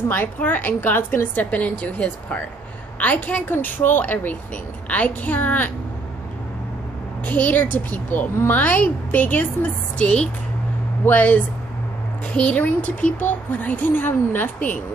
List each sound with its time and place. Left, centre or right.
0.1 s speech: left
7.2 s speech: left